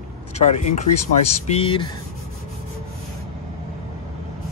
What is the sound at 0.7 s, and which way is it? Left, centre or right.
Speech, left.